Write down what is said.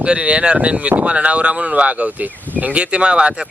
घरी येणार नाही, मी तुम्हाला नवरा म्हणून वागवते आणि घेते मा वाथ्या.